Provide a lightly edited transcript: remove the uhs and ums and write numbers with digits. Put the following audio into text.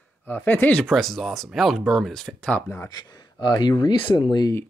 Fantasia Press is awesome. Alex Berman is top notch. He recently